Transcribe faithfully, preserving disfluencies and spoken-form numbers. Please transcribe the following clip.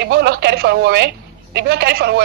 Boo la Kaliphone woowee, bi ko Kaliphone woowee.